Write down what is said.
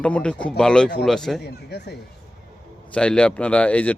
মোটামুটি খুব ভালোই ফুল আছে। চাইলে আপনারা এই যে।